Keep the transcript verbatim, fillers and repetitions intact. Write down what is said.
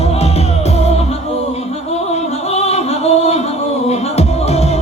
โอฮะโอฮะโอฮะโอฮะโอฮะโอฮะโอ